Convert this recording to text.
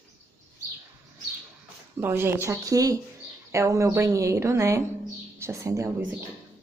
Bom, gente, aqui é o meu banheiro, né? Deixa eu acender a luz aqui.